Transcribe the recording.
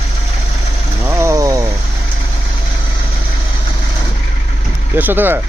No. Jeszcze trochę.